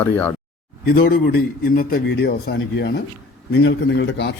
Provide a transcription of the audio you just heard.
ഇതോടുകൂടി ഇന്നത്തെ വീഡിയോ അവസാനിക്കുകയാണ്. നിങ്ങൾക്ക് നിങ്ങളുടെ കാർഷിക